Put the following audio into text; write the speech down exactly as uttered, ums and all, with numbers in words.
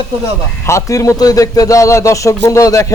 হাতির মতোই দেখতে যাওয়া যায়। দর্শক বন্ধুরা দেখেন।